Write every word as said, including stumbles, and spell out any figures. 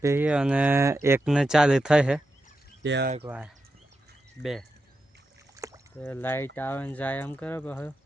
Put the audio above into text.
અને એકને ચાલુ થઈ છે બે વાગવા બે, તો લાઈટ આવે ને જાય એમ કરે. પછી.